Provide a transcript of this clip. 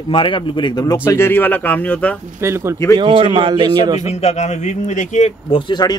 मारेगा बिल्कुल एकदम लोकल जरी वाला काम नहीं होता, बिल्कुल प्योर माल देंगे दोस्तों। वीविंग का काम है। वीविंग में देखिए बहुत सी साड़ियां।